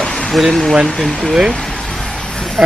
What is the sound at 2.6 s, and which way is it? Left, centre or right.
Speech, centre.